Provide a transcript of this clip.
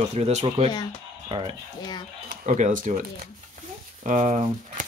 Go through this real quick? Yeah. All right. Yeah. Okay, let's do it. Yeah.